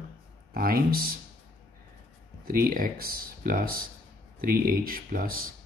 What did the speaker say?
Times 3x plus 3h plus